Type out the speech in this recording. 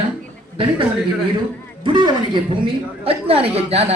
ದಣಿದವನಿಗೆ ನೀರು, ದುಡಿಯುವವನಿಗೆ ಭೂಮಿ, ಅಜ್ಞಾನಿಗೆ ಜ್ಞಾನ.